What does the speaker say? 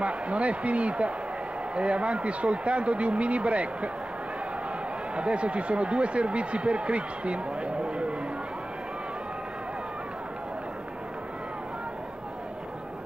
Ma non è finita, è avanti soltanto di un mini break. Adesso ci sono due servizi per Krickstein.